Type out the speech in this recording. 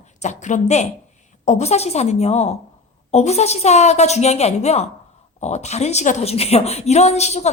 자, 그런데 어부사 시사는요. 어부사 시사가 중요한 게 아니고요. 다른 시가 더 중요해요. 이런 시조가.